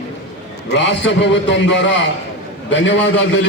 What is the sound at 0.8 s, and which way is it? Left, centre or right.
A man's voice, left.